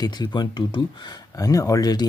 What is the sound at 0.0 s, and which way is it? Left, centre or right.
Speech, left.